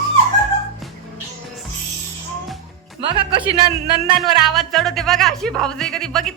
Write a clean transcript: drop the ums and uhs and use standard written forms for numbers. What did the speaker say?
बघा कशी नंदांवर आवाज चढवते बघा. अशी भाऊजाई कधी बघितली.